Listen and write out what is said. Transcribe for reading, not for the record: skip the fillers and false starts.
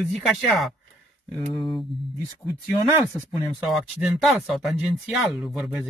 Zic așa, discuțional, să spunem, sau accidental, sau tangențial vorbesc.